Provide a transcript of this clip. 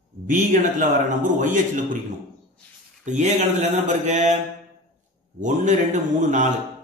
B கணத்தில் வர number Y அச்சில் குறிக்கணும். இப்போ ஏ கணத்தில் எந்த நம்பர் இருக்கு? 1 2 3 4.